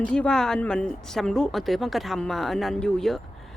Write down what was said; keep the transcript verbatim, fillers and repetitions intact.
ที่ว่าอันมันชำรุอันเตยพังกระทำมาอันนั้นอยู่เยอะ